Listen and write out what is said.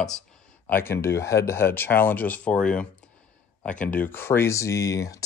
I can do head-to-head challenges for you. I can do crazy